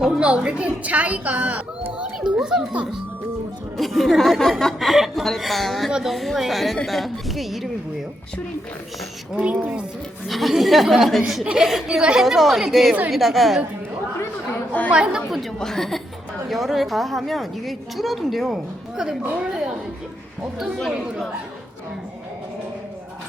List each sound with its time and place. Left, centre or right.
0.2 s a woman's voice: centre
2.3 s a woman's voice: centre
3.8 s a woman's voice: centre
9.3 s a woman's voice: centre
10.2 s a woman's voice: centre
14.5 s speech: left
14.8 s a woman's voice: centre
15.4 s a woman's voice: centre
19.2 s a woman's voice: centre